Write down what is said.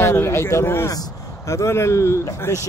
العيدروس، هذول الحبشي.